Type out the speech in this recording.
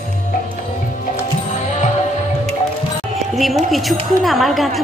রিমু কিছুক্ষণ আমার গাঁথা।